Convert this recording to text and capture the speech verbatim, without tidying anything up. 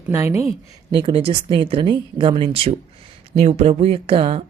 నాయనే నీకు నిజ స్నేహితులని గమనించు. నీవు ప్రభు యొక్క.